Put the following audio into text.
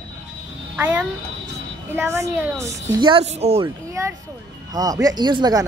I am 11 year old. Years old. Years old. हाँ भैया, years लगाना।